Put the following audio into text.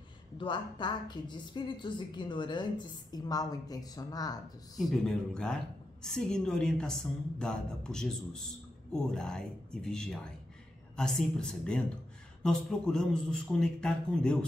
Do ataque de espíritos ignorantes e mal intencionados? Em primeiro lugar, seguindo a orientação dada por Jesus, orai e vigiai. Assim procedendo, nós procuramos nos conectar com Deus.